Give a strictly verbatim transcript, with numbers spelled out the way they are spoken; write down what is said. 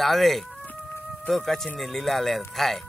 આવે તો કચ્છની લીલા લહેર થાય.